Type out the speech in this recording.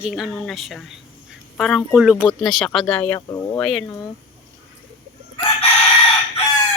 Naging ano na siya. Parang kulubot na siya kagaya ko. Oh, ayan oh.